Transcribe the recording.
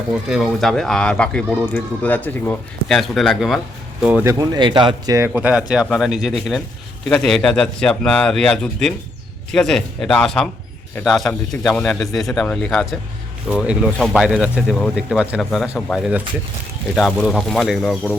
পোস্টে এভাবে যাবে। আর বাকি বড়ো যে দুটো যাচ্ছে সেগুলো ট্রান্সপোর্টে লাগবে মাল। তো দেখুন এটা হচ্ছে কোথায় যাচ্ছে আপনারা নিজে দেখলেন, ঠিক আছে। এটা যাচ্ছে আপনার রিয়াজউদ্দিন, ঠিক আছে। এটা আসাম, এটা আসাম ডিস্ট্রিক্ট, যেমন অ্যাড্রেস দিয়েছে তেমন লেখা আছে। তো এগুলো সব বাইরে যাচ্ছে, যেভাবে দেখতে পাচ্ছেন আপনারা সব বাইরে যাচ্ছে। এটা বড় ভাকু মাল, এগুলো বড়।